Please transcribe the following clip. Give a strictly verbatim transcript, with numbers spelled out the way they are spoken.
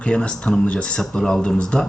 Nasıl tanımlayacağız hesapları aldığımızda?